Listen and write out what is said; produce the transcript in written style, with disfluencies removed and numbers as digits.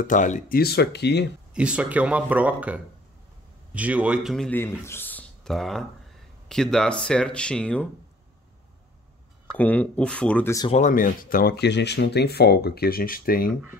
Detalhe, isso aqui é uma broca de 8 milímetros, tá? Que dá certinho com o furo desse rolamento. Então aqui a gente não tem folga, aqui a gente tem